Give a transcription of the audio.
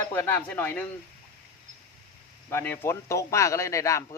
เปิดน้ำใส่หน่อยนึง บัดนี้ฝนตกมาก็เลยได้น้ำเพิ่ม